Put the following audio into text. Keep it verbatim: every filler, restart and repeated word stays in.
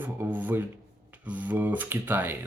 в, в, в Китаї.